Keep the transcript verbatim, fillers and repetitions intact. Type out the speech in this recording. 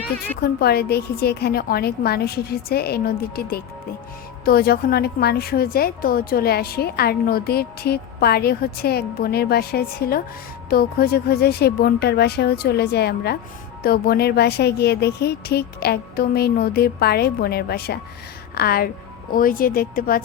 কিছুক্ষণ পরে দেখি যে এখানে অনেক মানুষ এসেছে এই নদীটি দেখতে। তো যখন অনেক মানুষ হয়ে যায় তো চলে আসি। আর নদীর ঠিক পাড়ে হচ্ছে এক বোনের বাসায় ছিল, তো খুঁজে খুঁজে সেই বোনটার বাসায়ও চলে যাই আমরা। তো বোনের বাসায় গিয়ে দেখি ঠিক একদম এই নদীর পাড়ে বোনের বাসা। আর ওই যে দেখতে পাচ্ছ।